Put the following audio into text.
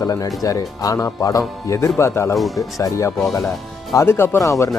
நடித்தார். ஆனால் படம் எதிர்பார்த்த அளவுக்கு சரியாக போகலை. அதுக்கப்புறம் அவர்